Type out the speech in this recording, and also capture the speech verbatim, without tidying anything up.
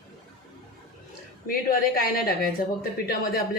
मीठ वगैरे काय नाही टाकायचं, फक्त पिठामध्ये आपल्या.